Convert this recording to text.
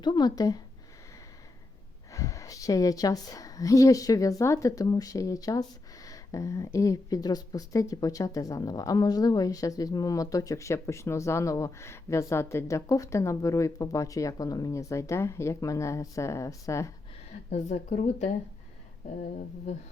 Думати. Ще є час, є що в'язати, тому ще є час і підрозпустити, і почати заново. А можливо, я зараз візьму моточок, ще почну заново в'язати для кофти, наберу і побачу, як воно мені зайде, як мене це все закруте в.